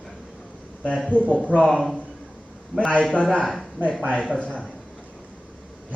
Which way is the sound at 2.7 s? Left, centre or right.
Right.